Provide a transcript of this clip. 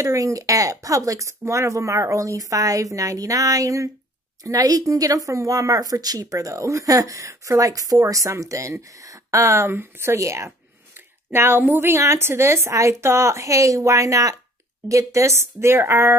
Considering at Publix, one of them are only $5.99. Now you can get them from Walmart for cheaper though, for like 4 something. So yeah. Now moving on to this, I thought, hey, why not get this? There are